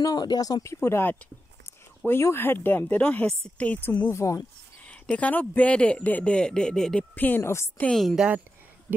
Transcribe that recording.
There are some people that when you hurt them, they don't hesitate to move on. They cannot bear the pain of staying that.